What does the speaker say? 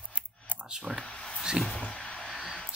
Password. See.